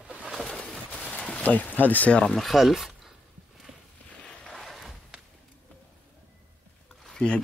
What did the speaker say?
طيب هذه السيارة من الخلف فيها.